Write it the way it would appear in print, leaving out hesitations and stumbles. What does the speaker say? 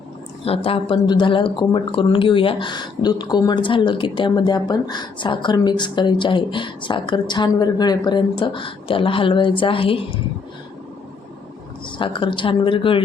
आता आपण दुधाला कोमट करून घेऊया. दूध कोमट झालं की त्यामध्ये आपण साखर मिक्स करायची आहे. साखर छान विरघळेपर्यंत त्याला हलवायचं आहे. साखर छान विरघळली.